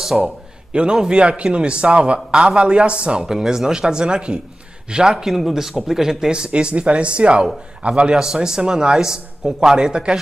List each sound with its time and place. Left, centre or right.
0.0 s a man's voice: centre
0.7 s a man's voice: right
3.2 s a man's voice: centre
6.3 s a man's voice: right